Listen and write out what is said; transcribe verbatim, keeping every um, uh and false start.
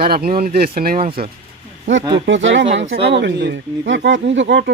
Sir, আপনিও নিতে এসছেন নাকি মাংস? হ্যাঁ, টোটো চালাও, মাংস খাবো কিন্তু। হ্যাঁ, তুমি তো কত।